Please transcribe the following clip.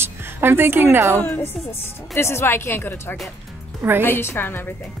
I'm thinking no. This is a store. This is why I can't go to Target. Right? I just try on everything.